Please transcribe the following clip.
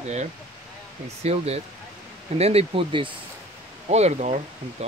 There, they sealed it, and then they put this other door on top.